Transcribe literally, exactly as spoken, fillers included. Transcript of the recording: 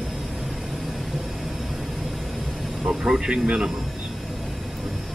Approaching minimums.